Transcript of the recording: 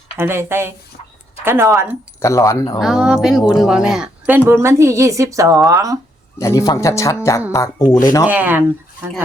ให้ได้ใส่กันดอน กันหลอน อ๋อ เป็นบุญบ่แม่ เป็นบุญวันที่ 22 อันนี้ฟังชัดๆ จากปากปู่เลยเนาะ แม่น